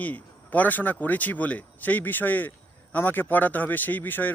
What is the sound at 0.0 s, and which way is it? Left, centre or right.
Speech, centre.